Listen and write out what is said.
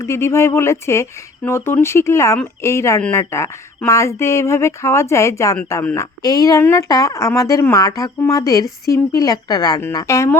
দিদিভাই বলেছে, নতুন শিখলাম এই রান্নাটা, মাছ দিয়ে এভাবে খাওয়া যায় জানতাম না। এই রান্নাটা আমাদের মা ঠাকুমাদের সিম্পল একটা রান্না। এমন।